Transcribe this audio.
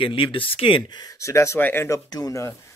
And leave the skin. So that's why I end up doing.